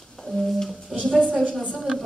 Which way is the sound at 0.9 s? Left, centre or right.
Centre.